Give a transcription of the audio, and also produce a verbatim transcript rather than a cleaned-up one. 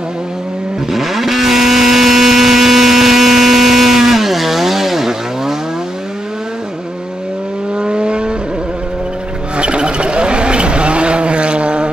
(no speech)